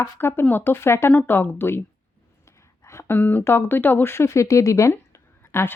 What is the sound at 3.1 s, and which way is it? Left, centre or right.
A woman's voice, left.